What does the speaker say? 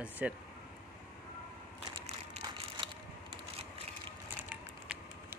Z.